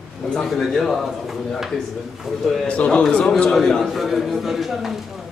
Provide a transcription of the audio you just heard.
On to nedělá, to byl nějaký zvenku. To je. To Měl tady.